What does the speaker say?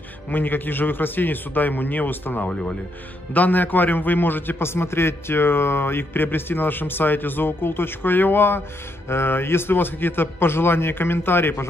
Мы никаких живых растений сюда ему не устанавливали. Данный аквариум вы можете посмотреть и приобрести на нашем сайте zoocool.ua. Если у вас какие-то пожелания, комментарии, пожалуйста.